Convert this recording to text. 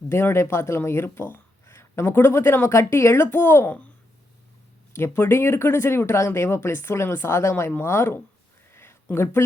தேவனுடைய பாத்தில் நம்ம இருப்போம். நம்ம குடும்பத்தை நம்ம கட்டி எழுப்புவோம். எப்படியும் இருக்குன்னு சொல்லி விட்டுறாங்க. தேவ பிள்ளை, சூழ்நிலைகள் சாதகமாய் மாறும். உங்கள் பிள்ளை.